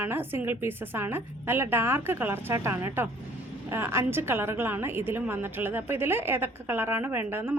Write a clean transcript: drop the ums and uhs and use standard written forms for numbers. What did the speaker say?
Single pieces ആണ്. നല്ല dark colour ചാർട്ടാണ് കേട്ടോ. 5 കളറുകളാണ് ഇതിലും വന്നിട്ടുള്ളത്. അപ്പോൾ ഇതിൽ ഏതൊക്കെ കളറാണ് വേണ്ടതെന്ന്.